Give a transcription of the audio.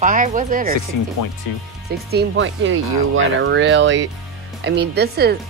was it? Or 16.2. 16.2. You want to really, I mean, this is,